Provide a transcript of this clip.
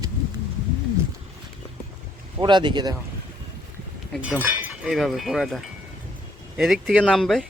পুরা দিকে দেখো একদম এইভাবে পুরাটা এদিক থেকে নামবে।